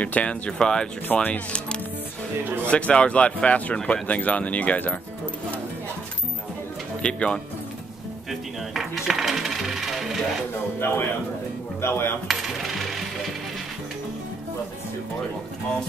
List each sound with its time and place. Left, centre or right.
0.0 s speech: left
2.7 s speech: centre
7.0 s speech: centre
8.3 s coin: centre
10.8 s speech: left
12.3 s coin: centre